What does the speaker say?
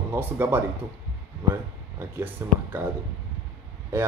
O nosso gabarito, né, aqui a ser marcado, é